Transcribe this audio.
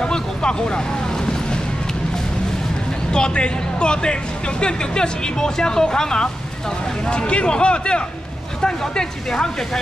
尾500块啦。大块大块毋是重点，重点是伊无啥倒空啊。一斤外口这，趁到顶一块烘起开。